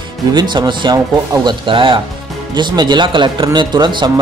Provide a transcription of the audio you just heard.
विभिन्न समस्याओं को अवगत कराया, जिसमें जिला कलेक्टर ने तुरंत।